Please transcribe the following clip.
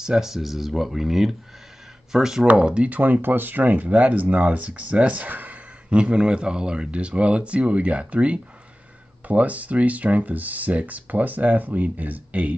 Successes is what we need. First roll, D20 plus strength. That is not a success, even with all our additions. Well, let's see what we got. 3 plus 3 strength is 6, plus athlete is 8.